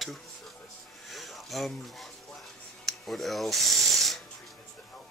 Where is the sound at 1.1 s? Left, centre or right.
Centre.